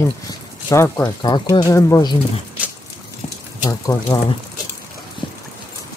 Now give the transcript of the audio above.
Tako je, kako je, bože moj. Tako da.